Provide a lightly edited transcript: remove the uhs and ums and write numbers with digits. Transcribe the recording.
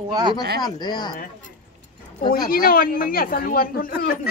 อุ๊ยมันสั่นด้วยอ่ะ โอ้ยอีนนท์มึงอย่าสลวนคนอื่น